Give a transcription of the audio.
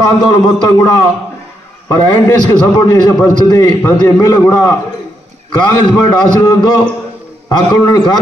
ప్రాంతాలు మొత్తం కూడా మరి ఐఎన్టీస్కి సపోర్ట్ చేసే పరిస్థితి ప్రతి ఎమ్మెల్యే కూడా కాంగ్రెస్ పార్టీ ఆశీర్వాదంతో అక్కడ ఉన్న.